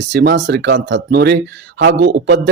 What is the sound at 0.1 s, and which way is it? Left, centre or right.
A man's voice, right.